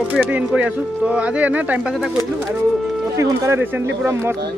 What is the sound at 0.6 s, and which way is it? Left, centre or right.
Speech, centre.